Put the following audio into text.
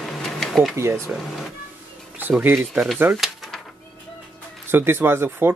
Copy as well. So here is the result. So this was a photo.